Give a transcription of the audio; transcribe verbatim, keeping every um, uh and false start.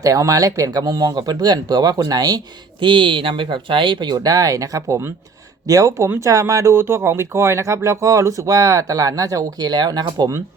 แต่เอามาแลกเปลี่ยนกับมุมมองกับเพื่อนๆเผื่อว่าคนไหนที่นำไปปรับใช้ประโยชน์ได้นะครับผม เดี๋ยวผมจะมาดูตัวของ Bitcoin นะครับ แล้วก็รู้สึกว่าตลาดน่าจะโอเคแล้วนะครับผม